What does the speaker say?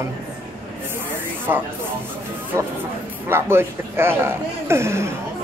Flatbush.